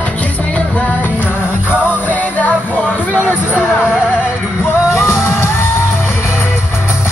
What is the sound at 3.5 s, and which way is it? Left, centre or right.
Music, right.